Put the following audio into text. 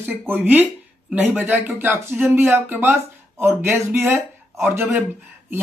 से कोई भी नहीं बचा है, क्योंकि ऑक्सीजन भी है आपके पास और गैस भी है। और जब ये